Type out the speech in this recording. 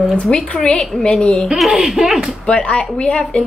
Moments. We create many, but we have.